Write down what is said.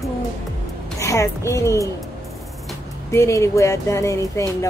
Who has been anywhere, done anything.